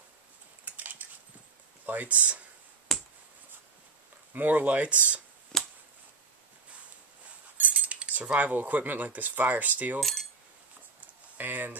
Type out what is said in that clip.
Lights. More lights. Survival equipment like this fire steel. And